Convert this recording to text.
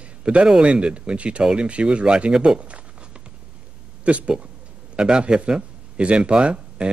But that all ended when she told him she was writing a book. This book, about Hefner, his empire,